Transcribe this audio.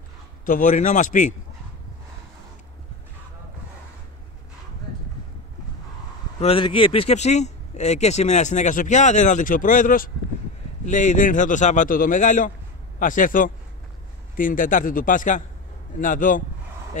Το βορεινό μας πι. Προεδρική επίσκεψη και σήμερα στην Αγία Σοφιά, δεν άντεξε ο πρόεδρος. Λέει δεν ήρθα το Σάββατο το μεγάλο, ας έρθω την Τετάρτη του Πάσχα να δω.